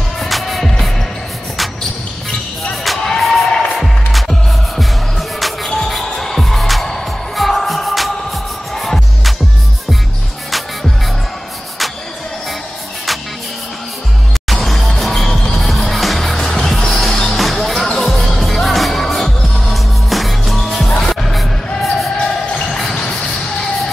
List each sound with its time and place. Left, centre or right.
0.2 s music: centre
2.7 s music: centre
14.5 s music: centre
21.8 s basketball bounce: centre